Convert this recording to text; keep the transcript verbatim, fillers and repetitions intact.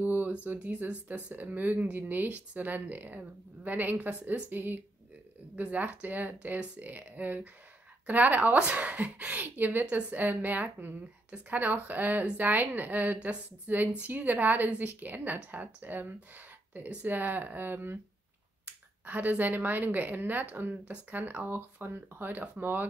So dieses, das mögen die nicht, sondern äh, wenn irgendwas ist, wie gesagt, der, der ist äh, geradeaus, ihr werdet es äh, merken. Das kann auch äh, sein, äh, dass sein Ziel gerade sich geändert hat. Ähm, da ist er, ähm, hat er seine Meinung geändert und das kann auch von heute auf morgen.